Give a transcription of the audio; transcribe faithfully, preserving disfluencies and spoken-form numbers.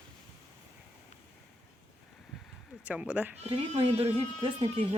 Цьому буде. Привіт, мої дорогі підписники і